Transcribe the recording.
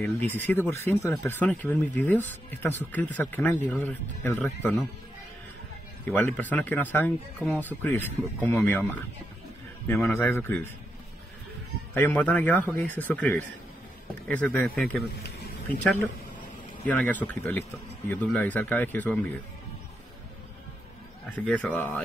El 17% de las personas que ven mis videos están suscritas al canal y el resto no. Igual hay personas que no saben cómo suscribirse, como mi mamá. Mi mamá no sabe suscribirse. Hay un botón aquí abajo que dice suscribirse. Ese tienen que pincharlo y van a quedar suscritos, listo. YouTube le va a avisar cada vez que yo suba un video. Así que eso.